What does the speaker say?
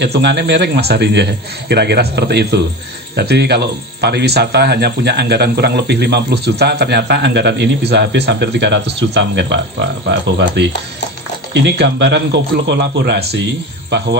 Hitungannya miring Mas Hari ya, kira-kira seperti itu. Jadi kalau pariwisata hanya punya anggaran kurang lebih 50 juta, ternyata anggaran ini bisa habis hampir 300 juta mungkin Pak Bupati. Ini gambaran kolaborasi bahwa